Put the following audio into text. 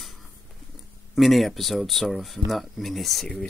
Mini episode, sort of, not mini series.